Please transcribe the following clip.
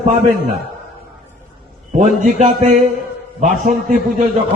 পাবেন না। পঞ্জিকাতে বাসন্তী পুজো যখন।